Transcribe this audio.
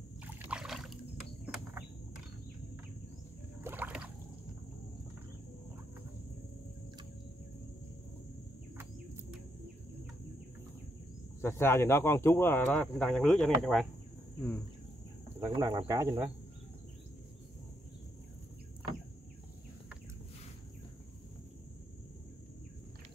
Xa xa trên đó có con chú đó cũng đang giăng lưới cho nha các bạn. Ừ. Người ta cũng đang làm cá trên đó.